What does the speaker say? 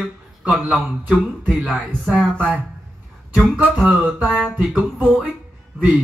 Còn lòng chúng thì lại xa ta. Chúng có thờ ta thì cũng vô ích, vì.